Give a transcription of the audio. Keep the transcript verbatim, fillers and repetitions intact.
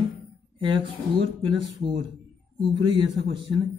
X four plus four, ऊपर ही ऐसा question है।